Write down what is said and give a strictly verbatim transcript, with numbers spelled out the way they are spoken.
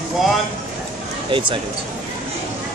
One. Eight seconds.